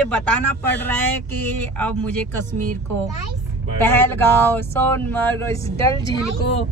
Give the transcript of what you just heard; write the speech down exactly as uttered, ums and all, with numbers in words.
बताना पड़ रहा है कि अब मुझे कश्मीर को, पहलगांव, सोनमर्ग, इस डल झील को।